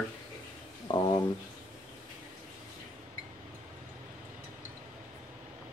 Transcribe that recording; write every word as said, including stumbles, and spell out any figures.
Um.